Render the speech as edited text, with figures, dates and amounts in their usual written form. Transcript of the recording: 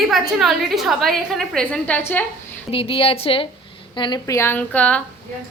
পাচ্ছেন অলরেডি সবাই এখানে প্রেজেন্ট আছে, দিদি আছে এখানে, প্রিয়াঙ্কা।